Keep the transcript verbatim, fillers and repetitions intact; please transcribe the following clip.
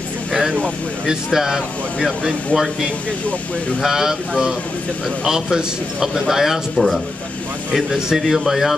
And his staff, we have been working to have uh, an office of the diaspora in the city of Miami.